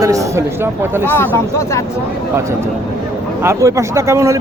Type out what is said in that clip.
45-46 না? 45। দাম তো চাচ্ছি। আচ্ছা আচ্ছা। আর ওই পাশেটা কেমন হলে?